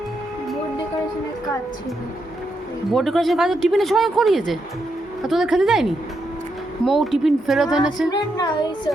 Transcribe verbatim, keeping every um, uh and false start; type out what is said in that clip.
Board ডেকোরেশনের কাজ ছিল। বোর্ড ডেকোরেশন কাজ টিফিনের সময় করিয়েছে, আর তোদের খেতে দেয়নি? মৌ টিফিন ফেরত এনেছে। না, এই।